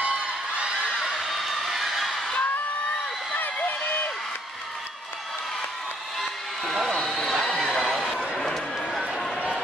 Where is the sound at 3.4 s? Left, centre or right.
Left.